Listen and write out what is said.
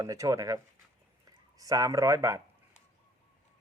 รณโชตินะครับ300 บาท